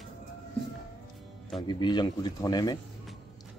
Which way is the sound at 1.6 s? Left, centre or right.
Centre.